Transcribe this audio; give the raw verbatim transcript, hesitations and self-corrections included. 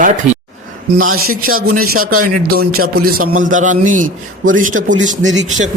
मराठी. नाशिकच्या गुन्हे शाखा युनिट दोनच्या पोलीस अंमलदारांनी वरिष्ठ पोलीस निरीक्षक.